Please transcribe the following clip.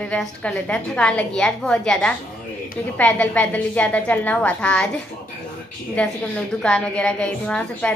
Rest कर लेते हैं, थकान लगी है आज बहुत ज़्यादा, क्योंकि पैदल पैदल ही ज़्यादा चलना हुआ था आज। जैसे कि हम लोग दुकान वगैरह गए थे वहाँ से।